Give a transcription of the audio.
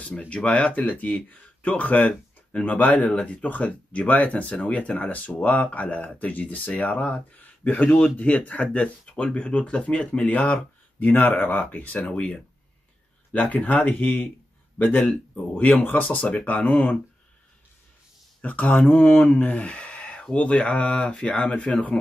الجبايات التي تؤخذ، المبالغ التي تؤخذ جباية سنوية على السواق، على تجديد السيارات، بحدود، هي تتحدث تقول بحدود 300 مليار دينار عراقي سنويا. لكن هذه بدل، وهي مخصصة بقانون، قانون وضع في عام 2015.